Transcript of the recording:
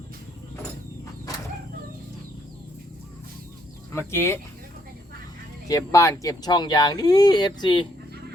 เมื่อกี้ เก็บบ้านเก็บช่องอย่างดี FC.